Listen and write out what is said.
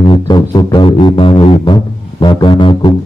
Ngucap sopal imam imam makanakum.